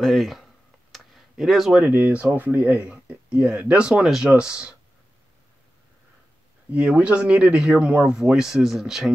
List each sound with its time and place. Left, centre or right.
0.0 s speech: centre
0.9 s tick-tock: centre
1.8 s speech: right
6.7 s speech: centre